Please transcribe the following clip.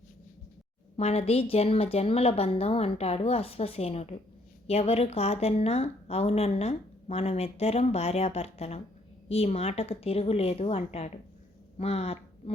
మనది జన్మ జన్మల బంధం అంటాడు అశ్వసేనుడు. ఎవరు కాదన్నా అవునన్నా మనమిద్దరం భార్యాభర్తలం, ఈ మాటకు తిరుగులేదు అంటాడు. మా.